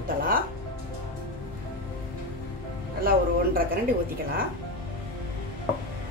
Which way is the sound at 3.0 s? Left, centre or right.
Centre.